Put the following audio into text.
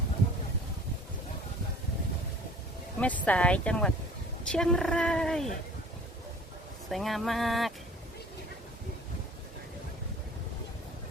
แม่สายจังหวัดเชียงราย สวยงามมาก